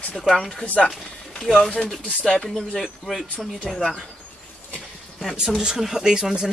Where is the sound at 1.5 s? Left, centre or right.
Centre.